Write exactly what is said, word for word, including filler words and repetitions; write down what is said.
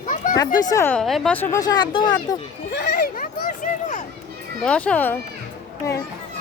হাত ধুইছ? এই বসো বসো, হাত ধো, হাত ধো, বসো। হ্যাঁ।